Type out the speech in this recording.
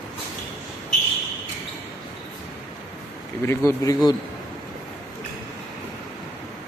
Okay, very good, very good.